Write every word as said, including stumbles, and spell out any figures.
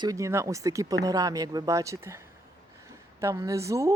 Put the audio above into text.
Сьогодні на ось такій панорамі, як ви бачите. Там внизу.